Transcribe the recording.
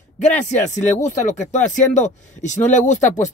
Gracias si le gusta lo que estoy haciendo y si no le gusta, pues.